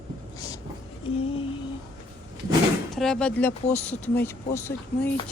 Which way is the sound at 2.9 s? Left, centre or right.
Centre.